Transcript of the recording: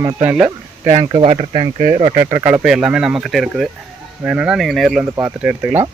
மட்டும் இல்லை, டேங்க்கு, வாட்டர் டேங்க்கு, ரொட்டேட்டர், கலப்பை எல்லாமே நம்மக்கிட்ட இருக்குது. வேணும்னா நீங்கள் நேரில் வந்து பார்த்துட்டு எடுத்துக்கலாம்.